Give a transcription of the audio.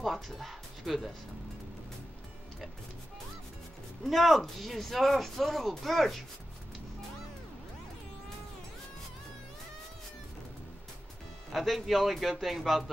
Boxes. Screw this. No, you son of a bitch! I think the only good thing about